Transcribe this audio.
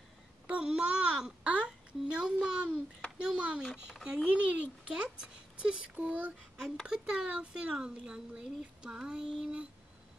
But Mom, no Mom, no Mommy. Now you need to get to school and put that outfit on, young lady. Fine.